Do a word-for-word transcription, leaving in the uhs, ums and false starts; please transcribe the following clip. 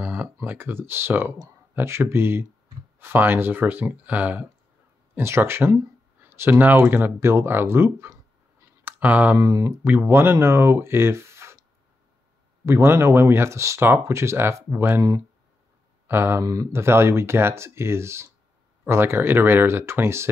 Uh, like so. That should be fine as a first uh, instruction. So now we're gonna build our loop. Um, we wanna know if we wanna know when we have to stop, which is when um, the value we get is, or like our iterator is at twenty-six.